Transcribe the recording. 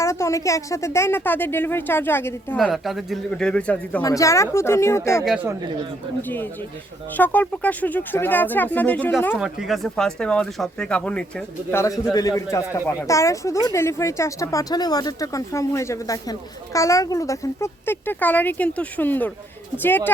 তারা তো অনেকে একসাথে দেয় না, তাদের ডেলিভারি চার্জও আগে দিতে হয়। না না, তাদের ডেলিভারি চার্জ দিতে হবে না। মানে যারা প্রতিনিয়ত cash on delivery. জি জি, সকল প্রকার সুযোগ সুবিধা আছে আপনাদের জন্য। কাস্টমার, ঠিক আছে, ফার্স্ট টাইম আমাদের শপ থেকে কাপড় নিচ্ছেন, তারা শুধু ডেলিভারি চার্জটা পাঠাবে। তারা শুধু ডেলিভারি চার্জটা পাঠালে অর্ডারটা কনফার্ম হয়ে যাবে। দেখেন কালারগুলো দেখেন, প্রত্যেকটা কালারই কিন্তু সুন্দর। যেটা।